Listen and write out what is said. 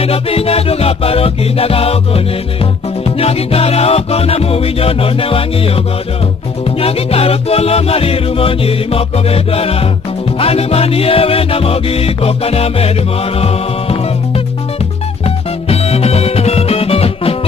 Piny aduogo paro kindaga oko nene. Nyagi kara oko na muwinjo no ne wang'iyo godo. Nyagi karo thuolo marirumo nyiri moko be dwara. An manie wenda mogik ok anamed moro.